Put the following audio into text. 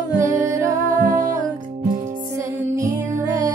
Olarak seninle.